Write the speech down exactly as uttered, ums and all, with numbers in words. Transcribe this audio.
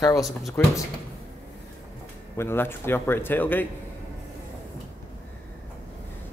Car also comes equipped with an electrically operated tailgate.